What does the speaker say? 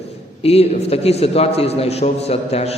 І в такій ситуації знайшовся теж.